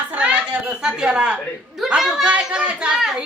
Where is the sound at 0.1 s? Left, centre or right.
Right.